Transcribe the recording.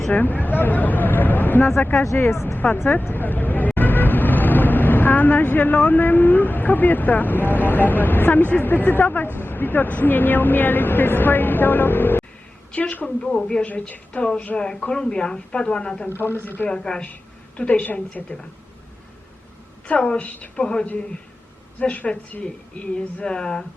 Na zakazie jest facet, a na zielonym kobieta. Sami się zdecydować widocznie nie umieli w tej swojej ideologii. Ciężko mi było uwierzyć w to, że Kolumbia wpadła na ten pomysł i to jakaś tutejsza inicjatywa. Całość pochodzi ze Szwecji i z